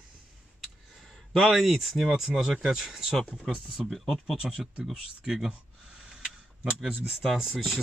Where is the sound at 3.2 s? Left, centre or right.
Centre.